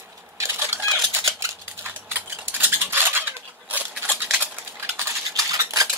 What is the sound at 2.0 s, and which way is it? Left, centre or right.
Cutlery, right.